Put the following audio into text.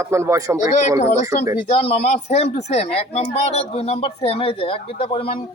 আপনার বয়স সম্পর্কে একটু বলবেন দর্শকদের। ফ্রিজিয়ান মামা, same to same, 1 number R 2 number same, এই যে এক বিদ্যা পরিমাণ।